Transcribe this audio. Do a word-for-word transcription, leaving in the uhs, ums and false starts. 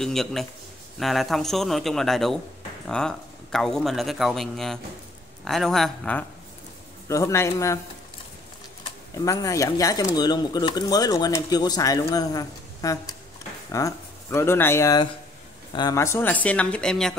Trường Nhật này, này là thông số nói chung là đầy đủ. Đó, cầu của mình là cái cầu mình ấy luôn ha. Đó. Rồi hôm nay em em bán giảm giá cho mọi người luôn một cái đôi kính mới luôn, anh em chưa có xài luôn ha. Ha. Đó. Rồi đôi này à, mã số là C năm giúp em nha.